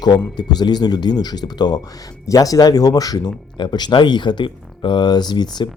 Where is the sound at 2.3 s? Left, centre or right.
Left.